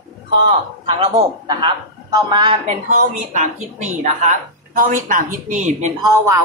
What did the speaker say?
ข้อทั้งระบบนะครับ ต่อมาเป็นท่อ V3-4นะครับ ท่อ V3-4เป็นท่อวาล์ว